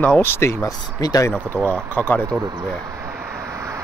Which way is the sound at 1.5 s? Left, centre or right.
Left.